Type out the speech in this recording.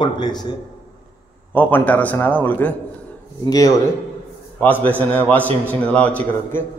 Open place, open டெரஸ்னால உங்களுக்கு இங்கேயே ஒரு வாஷ் பேசனு, வாஷிங் மிஷின் இதெல்லாம் வச்சுக்கிறதுக்கு.